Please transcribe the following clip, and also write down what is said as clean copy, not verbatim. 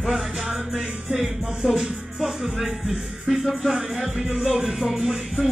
But I gotta maintain my focus. Fuck a Lexus. Bitch, I'm trying to have me a Lotus on 22.